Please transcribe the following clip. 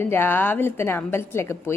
രാവിലെ തന്നെ അമ്പലത്തിലൊക്കെ പോയി.